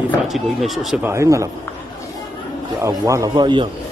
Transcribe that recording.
E faatinoina i so o se vaega lava, ia aua lava ia.